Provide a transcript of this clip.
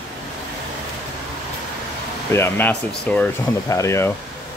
But yeah, massive storage on the patio.